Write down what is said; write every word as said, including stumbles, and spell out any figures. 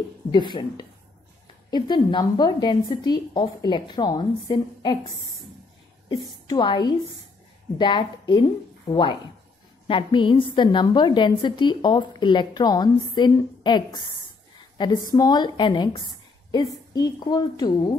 Different. If the number density of electrons in X is twice that in Y, that means the number density of electrons in X, that is small nx, is equal to